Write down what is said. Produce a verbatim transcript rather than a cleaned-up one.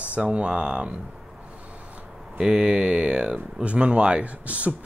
A é, os manuais.